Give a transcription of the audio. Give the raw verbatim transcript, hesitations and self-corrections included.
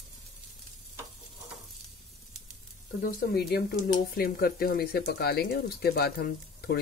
तो दोस्तों medium to low flame करते हुए हम इसे पका लेंगे और उसके बाद हम थोड़ी।